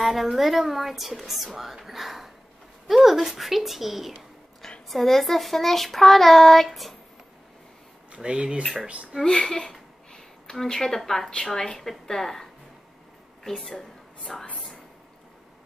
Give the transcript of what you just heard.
Add a little more to this one. Ooh, it looks pretty. So there's the finished product. Ladies first. I'm gonna try the bok choy with the miso sauce.